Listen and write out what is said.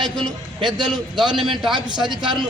నాయకులు, పెద్దలు, government office అధికారులు.